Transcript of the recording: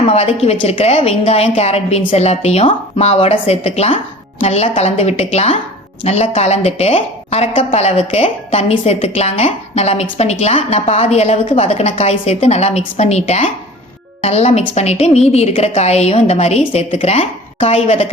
நம்ம வதக்கி வச்சிருக்கிற வெங்காயம், கேரட் பீன்ஸ் எல்லாத்தையும் மாவோட சேர்த்துக்கலாம். நல்லா கலந்து விட்டுக்கலாம். நல்லா கலந்துட்டு அரைக்கப் அளவுக்கு தண்ணி சேர்த்துக்கலாங்க. நல்லா மிக்ஸ் பண்ணிக்கலாம். நான் பாதி அளவுக்கு வதக்கின காய் சேர்த்து நல்லா மிக்ஸ் பண்ணிட்டேன். நல்லா மிக்ஸ் பண்ணிட்டு மீதி இருக்கிற காயையும் இந்த மாதிரி சேர்த்துக்கிறேன். காய் வதக்க.